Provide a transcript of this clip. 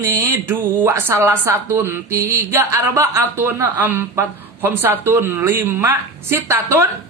Dua, salasatun tiga, arbaatun empat, khamsatun lima, sitatun.